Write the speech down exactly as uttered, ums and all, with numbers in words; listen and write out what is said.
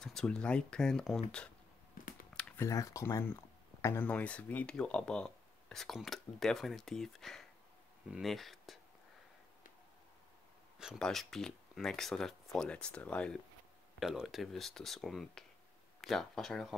Nicht zu liken und vielleicht kommt ein, ein neues Video, aber es kommt definitiv nicht zum Beispiel nächste oder vorletzte, weil, ja Leute, ihr wisst es und ja, wahrscheinlich.